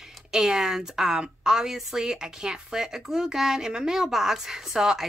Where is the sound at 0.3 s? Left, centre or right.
Centre.